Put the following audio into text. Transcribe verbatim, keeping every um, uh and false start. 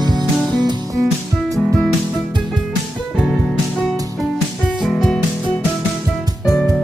(no speech)